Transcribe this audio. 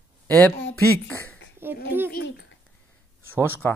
A pig. A pig. Шошқа.